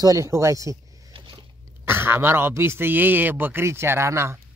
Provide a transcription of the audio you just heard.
वाले लोग ऐसे। हमारा ऑफिस तो यही है, बकरी चराना।